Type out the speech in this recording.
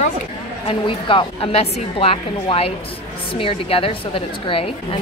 And we've got a messy black and white smeared together so that it's gray. And